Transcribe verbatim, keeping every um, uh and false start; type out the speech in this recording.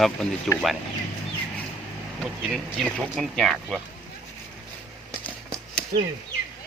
ครับมันจะจุบาเนี่ย บ่กินกินสุกมันยากว่ะ